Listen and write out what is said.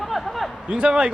윤상아 이거.